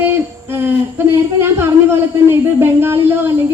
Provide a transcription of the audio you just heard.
ഇപ്പൊ നേരത്തെ ഞാൻ പറഞ്ഞ പോലെ തന്നെ ഇത് ബംഗാളിലോ അല്ലെങ്കിൽ